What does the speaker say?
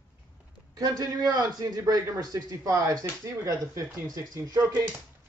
Continuing on, CNC break number 6560. We got the 15-16 showcase.